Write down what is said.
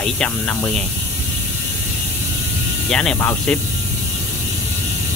750.000. Giá này bao ship.